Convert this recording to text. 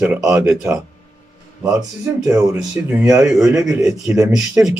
Adeta. Marksizm teorisi dünyayı öyle bir etkilemiştir.